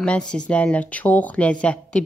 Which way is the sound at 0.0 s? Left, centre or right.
Centre.